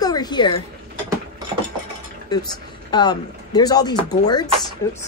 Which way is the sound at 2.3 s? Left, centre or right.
Centre.